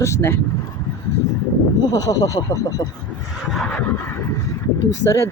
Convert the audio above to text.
Страшне. О-хо-хо-хо-хо. Іду всередину.